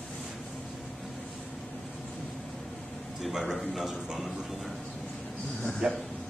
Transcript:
Does anybody recognize their phone numbers on there? Yep.